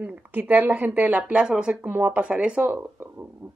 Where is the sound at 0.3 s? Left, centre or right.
Right.